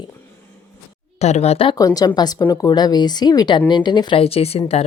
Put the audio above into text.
తర్వాత కొంచెం పసుపును కూడా వేసి వీటన్నింటిని ఫ్రై చేసిన తర్వాత.